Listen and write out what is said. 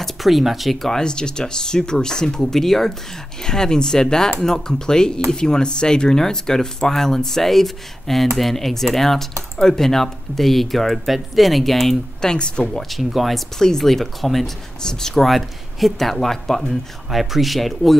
That's pretty much it, guys. Just a super simple video. Having said that, not complete. If you want to save your notes, go to File and Save, and then exit out, open up, there you go. But then again, thanks for watching, guys. Please leave a comment, subscribe, hit that like button. I appreciate all